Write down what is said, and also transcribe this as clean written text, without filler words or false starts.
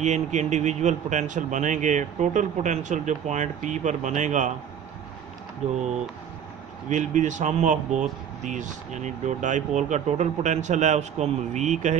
ये इनके individual potential बनेंगे। टोटल पोटेंशियल जो पॉइंट P पर बनेगा, जो will be the sum of both these, यानी जो डाइपोल का टोटल पोटेंशियल है उसको हम V कहे।